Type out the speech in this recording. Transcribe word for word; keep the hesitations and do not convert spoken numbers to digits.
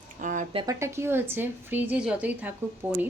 আর ব্যাপারটা কি হয়েছে, ফ্রিজে যতই থাকুক পনির।